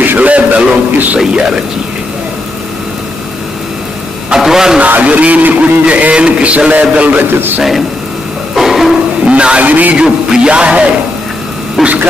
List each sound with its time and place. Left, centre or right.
0.0 s a sound: right
0.9 s a man's voice: right
1.2 s speech: centre
4.3 s a sound: centre
4.7 s a man's voice: right
7.2 s a man's voice: right
8.5 s a sound: centre
9.2 s a man's voice: right
9.9 s a man's voice: centre
11.8 s speech: centre